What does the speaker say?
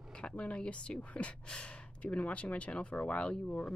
Catluna used to. If you've been watching my channel for a while, you will